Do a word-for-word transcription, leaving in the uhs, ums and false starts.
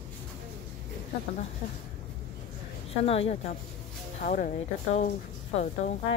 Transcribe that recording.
Sao tao sao sao nó giờ cho powder cho tôi phở tôi cái.